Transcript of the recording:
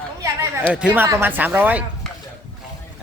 ผมอยากได้แบบ เออถือมาประมาณ 300